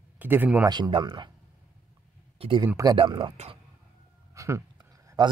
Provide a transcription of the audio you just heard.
Ki te vin pran machin dam nan. Ki te vin pran dam nan tou.